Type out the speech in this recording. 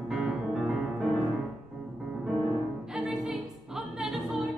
Everything's a metaphor.